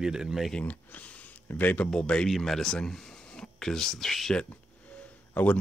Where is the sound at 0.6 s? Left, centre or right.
Left.